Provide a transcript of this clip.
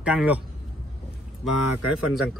Căng rồi. Và cái phần răng.